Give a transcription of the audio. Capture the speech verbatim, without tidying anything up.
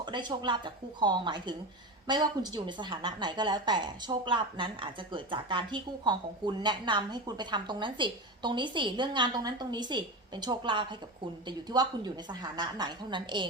ได้โชคลาภจากคู่ครองหมายถึง ไม่ว่าคุณจะอยู่ในสถานะไหนก็แล้วแต่โชคลาภนั้นอาจจะเกิดจากการที่คู่ครองของคุณแนะนำให้คุณไปทำตรงนั้นสิ ตรงนี้สิ เรื่องงานตรงนั้นตรงนี้สิ เป็นโชคลาภให้กับคุณ แต่อยู่ที่ว่าคุณอยู่ในสถานะไหนเท่านั้นเอง